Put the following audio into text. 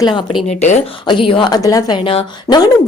அப்படின்னுட்டு. ஐயோ அதெல்லாம் வேணாம், நானும்.